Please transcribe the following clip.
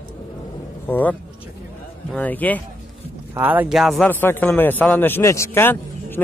Xo'p. Manaki. Hali gazlar so'kilinmagan. Salonda shunday chiqqan.